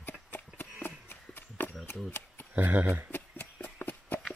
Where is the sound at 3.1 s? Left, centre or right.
Left.